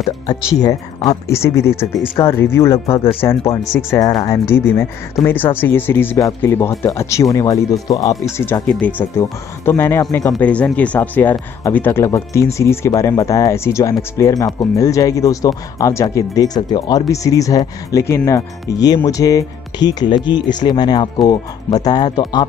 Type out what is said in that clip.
अच्छी है, आप इसे भी देख सकते हैं। इसका रिव्यू लगभग 7.6 है यार IMDb में। तो मेरे हिसाब से ये सीरीज़ भी आपके लिए बहुत अच्छी होने वाली दोस्तों, आप इसे जाके देख सकते हो। तो मैंने अपने कंपैरिजन के हिसाब से यार अभी तक लगभग 3 सीरीज़ के बारे में बताया ऐसी जो MX player में आपको मिल जाएगी दोस्तों, आप जाके देख सकते हो। और भी सीरीज़ है लेकिन ये मुझे ठीक लगी इसलिए मैंने आपको बताया, तो आप।